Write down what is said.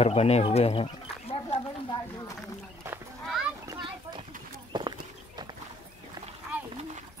बने हुए हैं।